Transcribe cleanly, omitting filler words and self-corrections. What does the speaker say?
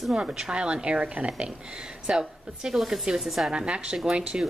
Is more of a trial and error kind of thing. So let's take a look and see what's inside. I'm actually going to